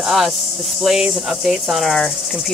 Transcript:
Us displays and updates on our computer.